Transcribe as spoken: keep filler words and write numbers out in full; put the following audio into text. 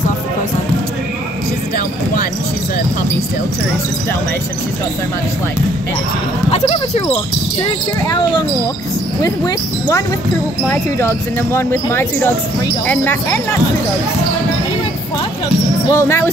Off the closer. She's a Dal one, she's a puppy still. Two, she's a Dalmatian. She's got so much like energy. I took her for two walks, two two hour long walks with with one with two, my two dogs and then one with my two dogs Three dogs and Matt and Matt's two dogs. And you work five dogs. Well, Matt was.